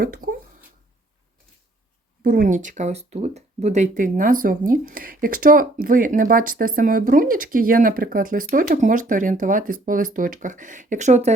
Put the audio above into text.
Брунічка ось тут буде йти назовні. Якщо ви не бачите самої брунічки, є, наприклад, листочок, можете орієнтуватись по листочках. Якщо цей